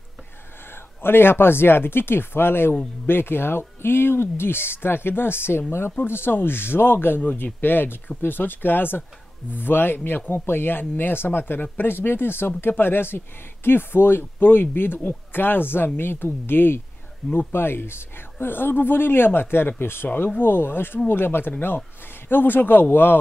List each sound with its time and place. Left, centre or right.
0.7 s speech: left